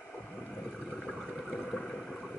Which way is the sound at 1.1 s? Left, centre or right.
Centre.